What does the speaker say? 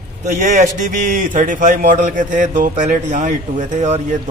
तो ये HDB 35 model के थे, दो पैलेट यहाँ हिट हुए थे और ये।